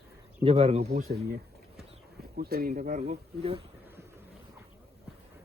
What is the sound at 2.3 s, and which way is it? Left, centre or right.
Speech, right.